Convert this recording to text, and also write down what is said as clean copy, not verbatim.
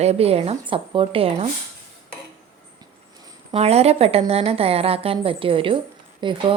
ചെയ്യണം, സപ്പോർട്ട് ചെയ്യണം. വളരെ പെട്ടെന്ന് തന്നെ തയ്യാറാക്കാൻ പറ്റിയ ഒരു വിഭവം.